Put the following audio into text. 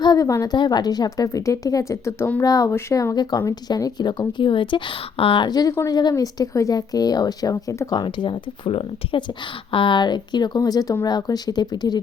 কীভাবে বানাতে হয় পাটিসাপটা পিঠে, ঠিক আছে? তো তোমরা অবশ্যই আমাকে কমেন্টে জানিও কীরকম কী হয়েছে। আর যদি কোনো জায়গায় মিস্টেক হয়ে যায় অবশ্যই আমাকে কিন্তু কমেন্টে জানাতে ভুলো না, ঠিক আছে? আর কীরকম হয়েছে তোমরা এখন শীতে পিঠে।